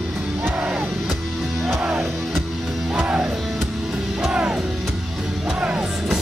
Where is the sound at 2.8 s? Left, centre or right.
Right.